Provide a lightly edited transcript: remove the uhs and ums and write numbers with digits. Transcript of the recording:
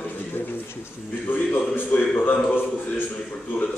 Відповідно до міської програми розвитку фізичної культури та